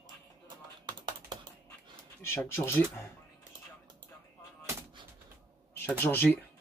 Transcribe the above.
Chaque jour J. Chaque jour J.